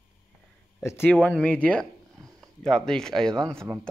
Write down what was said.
ال T1 ميديا يعطيك أيضا 18.